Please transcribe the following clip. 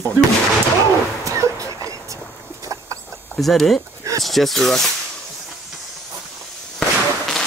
Is that it? It's just a rock.